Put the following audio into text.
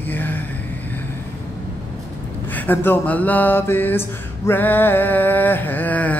And though my love is rare.